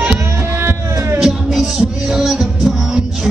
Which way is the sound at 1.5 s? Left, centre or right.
Centre.